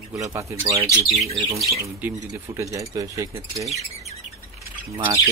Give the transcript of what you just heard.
সবগুলো পাখির বয়স যদি এরকম ডিম যদি ফুটে যায়, তো সেই ক্ষেত্রে মাকে।